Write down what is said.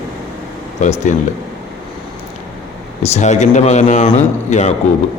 ഫലസ്തീനിൽ. ഇസ്ഹാഖിന്റെ മകനാണ് യാക്കൂബ്.